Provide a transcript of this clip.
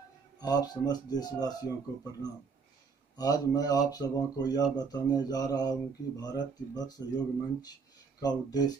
आप समस्त देशवासियों को प्रणाम। आज मैं आप सबों को यह बताने जा रहा हूं कि भारत तिब्बत सहयोग मंच का उद्देश्य।